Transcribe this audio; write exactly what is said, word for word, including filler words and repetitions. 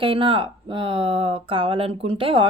కావాలనుకుంటే.